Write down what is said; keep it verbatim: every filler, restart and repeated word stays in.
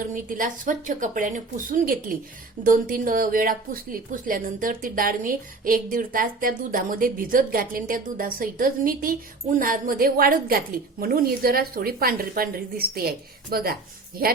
मी तिला स्वच्छ कपड्याने पुसून घेतली. दोन तीन वेळा पुसली. पुसल्यानंतर ती डाळ मी एक दीड तास त्या दुधामध्ये भिजत घातली आणि त्या दुधासहितच मी ती उन्हामध्ये वाळत घातली, म्हणून ही जरा थोडी पांढरी पांढरी दिसते आहे बघा. ह्या.